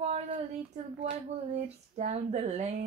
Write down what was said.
For the little boy who lives down the lane.